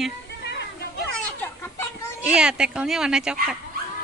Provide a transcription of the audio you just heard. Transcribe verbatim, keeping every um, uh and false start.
Ini warna coklat tekelnya. Iya, tekelnya warna coklat.